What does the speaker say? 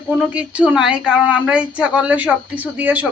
কোনো কিচ্ছু নাই, কারণ আমরা ইচ্ছা করলে সব কিছু দিয়ে সব।